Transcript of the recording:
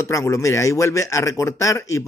Otro ángulo, mire, ahí vuelve a recortar y